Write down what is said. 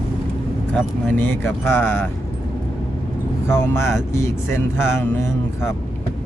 ครับมื้อนี้กับผ้า เข้ามาอีกเส้นทางหนึ่งครับ